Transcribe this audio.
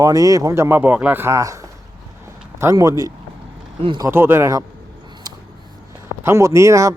ตอนนี้ผมจะมาบอกราคา ทั้งหมดนี้ ขอโทษด้วยนะครับ ทั้งหมดนี้นะครับ